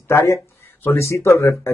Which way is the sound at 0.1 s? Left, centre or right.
Left.